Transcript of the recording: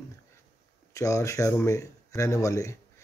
चार शहरों में रहने वाले।